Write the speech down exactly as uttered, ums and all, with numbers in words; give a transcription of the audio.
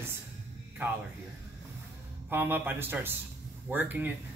His collar here. Palm up, I just start working it.